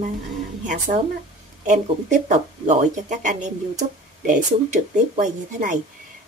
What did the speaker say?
hàng xóm á, em cũng tiếp tục gọi cho các anh em YouTube để xuống trực tiếp quay như thế này.